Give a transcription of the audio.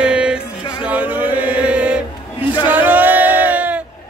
Sichaloé, Sichaloé.